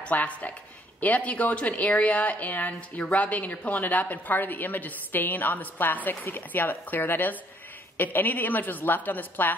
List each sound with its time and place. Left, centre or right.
0.0 s speech: centre